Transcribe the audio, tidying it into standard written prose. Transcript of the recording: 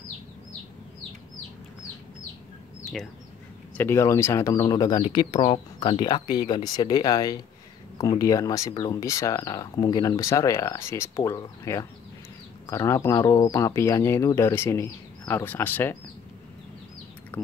Ya. Jadi kalau misalnya teman-teman udah ganti kiprok, ganti aki, ganti CDI, kemudian masih belum bisa, nah kemungkinan besar ya si spool ya. Karena pengaruh pengapiannya itu dari sini, arus AC.